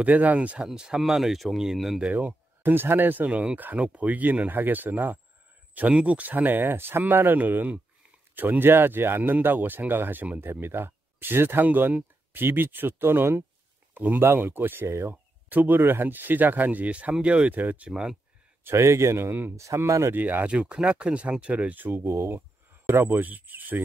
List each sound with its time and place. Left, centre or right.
0.0 s speech: right
0.7 s speech: centre
2.1 s speech: right
17.8 s speech: centre
18.6 s speech: right
19.5 s speech: right
20.2 s speech: right
20.5 s speech: centre